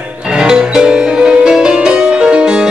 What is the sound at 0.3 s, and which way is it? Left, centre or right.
Music, centre.